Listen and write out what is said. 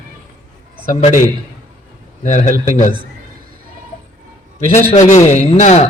Somebody, they are helping us. ವಿಶೇಷವಾಗಿ ಇನ್ನ.